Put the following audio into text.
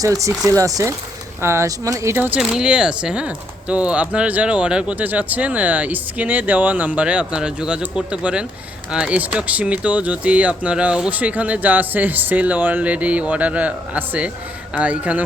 6L আছে, আর মানে এটা হচ্ছে মিলিয়ে আছে। হ্যাঁ, তো আপনারা যারা অর্ডার করতে চাচ্ছেন স্ক্রিনে দেওয়া নাম্বারে আপনারা যোগাযোগ করতে পারেন। স্টক সীমিত, যদি আপনারা অবশ্যই এখানে যা আছে sell already order আছে। এখানে।